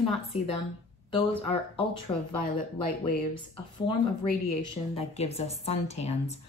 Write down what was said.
Not see them. Those are ultraviolet light waves, a form of radiation that gives us suntans.